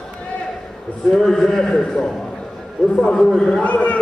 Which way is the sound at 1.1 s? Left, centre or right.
Centre.